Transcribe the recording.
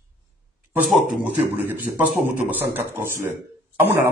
Passeport tongofe bloqué, parce que passeport mu toma sans carte consulaire. A mu na.